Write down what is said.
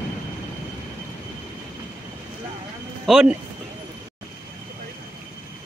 Oh.